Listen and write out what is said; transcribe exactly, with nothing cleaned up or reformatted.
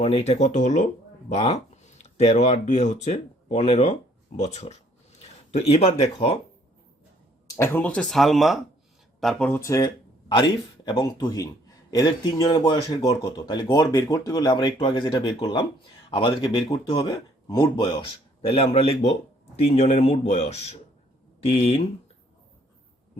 মানে এটা কত হলো? বা তেরো আর দুই হচ্ছে পনেরো বছর। তো এবার দেখো, এখন বলছে সালমা, তারপর হচ্ছে আরিফ এবং তুহিন, এদের তিনজনের বয়সের গড় কত? তাহলে গড় বের করতে গেলে আমরা একটু আগে যেটা বের করলাম, আমাদেরকে বের করতে হবে মোট বয়স। তাহলে আমরা লিখব তিনজনের মোট বয়স, তিন।